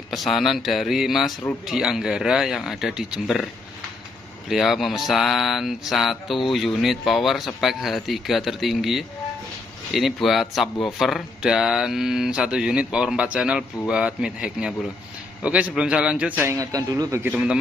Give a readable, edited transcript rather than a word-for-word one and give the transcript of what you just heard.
Pesanan dari Mas Rudi Anggara yang ada di Jember. Beliau memesan satu unit power spek H3 tertinggi. Ini buat subwoofer dan satu unit power 4 channel buat mid high-nya bro. Oke, sebelum saya lanjut saya ingatkan dulu bagi teman-teman.